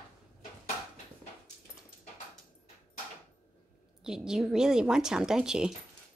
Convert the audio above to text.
You really want some, don't you?